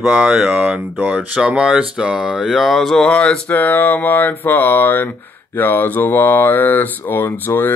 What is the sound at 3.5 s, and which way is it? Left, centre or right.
Speech, left.